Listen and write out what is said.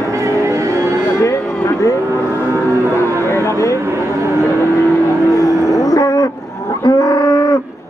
Nanti.